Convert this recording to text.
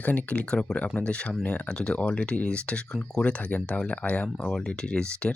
এখানে ক্লিক করার পরে আপনাদের সামনে যদি অলরেডি রেজিস্ট্রেশন করে থাকেন তাহলে I am already register.